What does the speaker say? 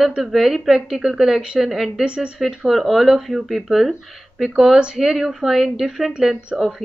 Of the very practical collection, and this is fit for all of you people because here you find different lengths of